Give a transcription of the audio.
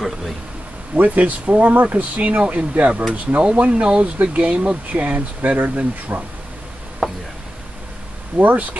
With his former casino endeavors, no one knows the game of chance better than Trump. Yeah. Worst